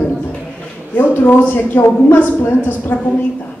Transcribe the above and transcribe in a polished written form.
Eu trouxe aqui algumas plantas para comentar.